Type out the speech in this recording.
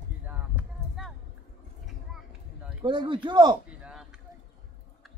کره گوچولو.